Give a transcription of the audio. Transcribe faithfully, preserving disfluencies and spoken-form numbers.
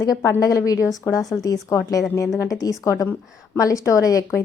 అందుకే పండగల వీడియోస్ కూడా అసలు తీసుకోవట్లేదండి, ఎందుకంటే తీసుకోవడం మళ్ళీ స్టోరేజ్ ఎక్కువ.